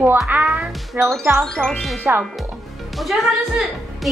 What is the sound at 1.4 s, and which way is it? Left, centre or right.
Speech, centre.